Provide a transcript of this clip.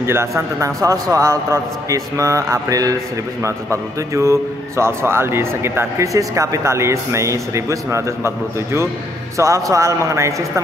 Penjelasan tentang soal-soal Trotskisme April 1947, soal-soal di sekitar krisis kapitalis Mei 1947, soal-soal mengenai sistem